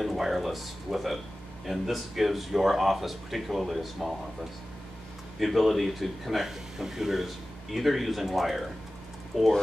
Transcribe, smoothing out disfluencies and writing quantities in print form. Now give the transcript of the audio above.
Wireless with it. And this gives your office, particularly a small office, the ability to connect computers either using wire or